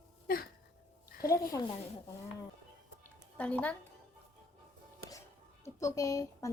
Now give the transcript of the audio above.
그래서 3단인 거구나. 난리난 예쁘게.